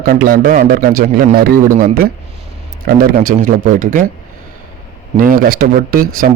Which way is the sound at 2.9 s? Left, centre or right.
Right.